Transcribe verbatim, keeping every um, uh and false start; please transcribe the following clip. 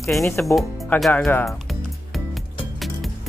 Okey, ini serbuk agar-agar.